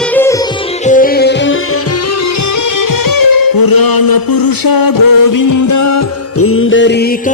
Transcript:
పురాణ పురుష గోవింద పుండరీక.